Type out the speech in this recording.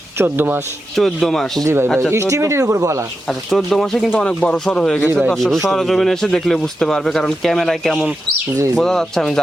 14 মাস। 14 মাস। জি ভাই। আচ্ছা, এস্টিমেটের উপর বলা। আচ্ছা, 14 মাসে কিন্তু অনেক বড় সড় হয়ে গেছে। দর্শক সরজমিনে এসে দেখলে বুঝতে পারবে, কারণ ক্যামেরায় কেমন বোঝা যাচ্ছে আমি।